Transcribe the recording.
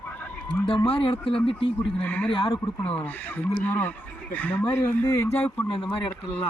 இந்த மாதிரி இடத்துல இருந்து டீ குடிக்கணும். இந்த மாதிரி யாரும் கொடுக்கணும் வரும் எங்களுக்கு வரும். இந்த மாதிரி வந்து என்ஜாய் பண்ணணும் இந்த மாதிரி இடத்துலலாம்.